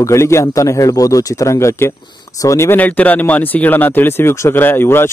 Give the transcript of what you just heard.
ಗಳಿಗೆ ಅಂತಾನೆ ಹೇಳ್ಬೋದು ಚಿತ್ರರಂಗಕ್ಕೆ. ಸೊ ನೀವೇನ್ ಹೇಳ್ತೀರಾ, ನಿಮ್ಮ ಅನಿಸಿಕೆಗಳನ್ನ ತಿಳಿಸಿ ವೀಕ್ಷಕರೇ. ಯುವರಾಜ್.